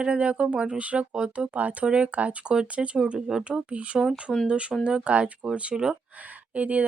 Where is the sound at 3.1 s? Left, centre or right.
Centre.